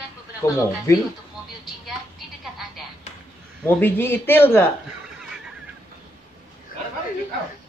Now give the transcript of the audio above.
Kok mobil? Untuk mobil jingga di dekat Anda. Mau biji itil nggak?